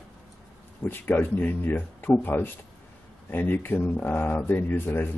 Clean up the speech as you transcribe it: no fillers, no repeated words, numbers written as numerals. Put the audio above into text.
which goes in your toolpost, and you can then use it as a